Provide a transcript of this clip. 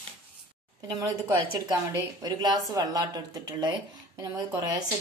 പിന്നെ നമ്മളിത് കുഴച്ചെടുക്കാൻ വേണ്ടി ഒരു ഗ്ലാസ് വെള്ളമായിട്ട് എടുത്തിട്ടുള്ളത്. പിന്നെ നമ്മൾ കുറേശ്ശെ.